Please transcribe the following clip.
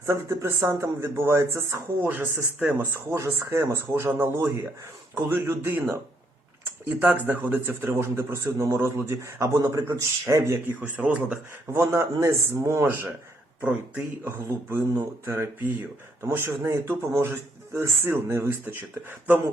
З антидепресантами відбувається схожа система, схожа схема, схожа аналогія. Коли людина і так знаходиться в тривожно-депресивному розладі, або, наприклад, ще в якихось розладах, вона не зможе пройти глибинну терапію, тому що в неї тупо може сил не вистачити. Тому